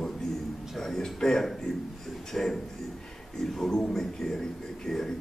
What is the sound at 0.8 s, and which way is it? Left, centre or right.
Speech, centre.